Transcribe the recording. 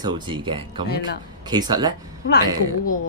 數字嘅。咁其實咧好難估喎。